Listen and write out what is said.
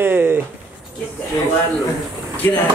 Get the hell out of the... Get out.